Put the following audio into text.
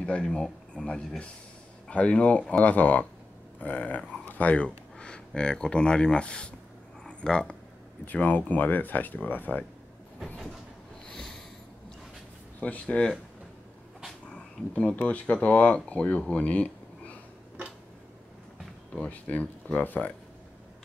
左も同じです。針の長さは、左右、異なりますが、一番奥まで刺してください。そして糸の通し方はこういうふうに通してください。